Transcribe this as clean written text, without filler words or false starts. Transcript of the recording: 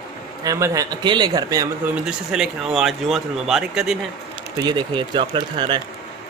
अहमद हैं अकेले घर पे, अहमद को भी मदरसे से लेके आऊँ। आज जुमातुल मुबारक का दिन है, तो ये देखें ये चॉकलेट खा रहा है।